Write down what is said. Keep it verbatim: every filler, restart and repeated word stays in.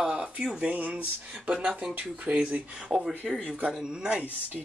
A few veins, but nothing too crazy. Over here you've got a nice